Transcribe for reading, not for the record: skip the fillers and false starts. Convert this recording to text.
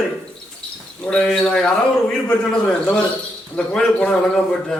உங்களுடைய யாராவது ஒரு உயிர் போயிடுச்சுன்னா சொல்லுவேன், இந்த மாதிரி அந்த கோயிலுக்கு போனால் விளங்காம போயிட்டேன்.